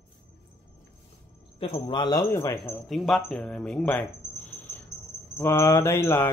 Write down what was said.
Cái thùng loa lớn như vậy, tiếng bass này miễn bàn. Và đây là.